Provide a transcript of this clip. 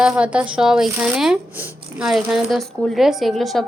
ফাতা সব এখানে। আর এখানে তো স্কুল ড্রেস, এগুলো সব।